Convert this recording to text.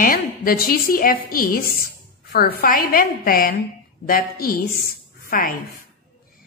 And the GCF is, for 5 and 10, that is 5.